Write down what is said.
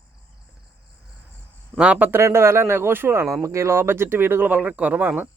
42 വില നെഗോഷ്യബിളാണ്. നമുക്ക് ഈ ലോ ബഡ്ജറ്റ് വീടുകൾ വളരെ കുറവാണ്.